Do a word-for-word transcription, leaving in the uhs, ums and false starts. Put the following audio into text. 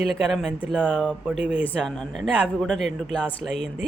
జీలకర్ర మెంతుల పొడి వేసాను అండి. అవి కూడా రెండు గ్లాసులు అయ్యింది.